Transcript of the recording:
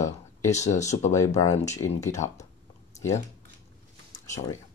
It's a Supabase branch in GitHub. Here, sorry.